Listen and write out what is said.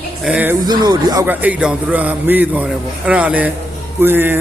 အဲဦးဇင်းတို့ဒီအောက်ကအိတ်တောင်သူတို့ကမေးသွားတယ်ပေါ့။အဲ့ဒါလဲကိုရင်။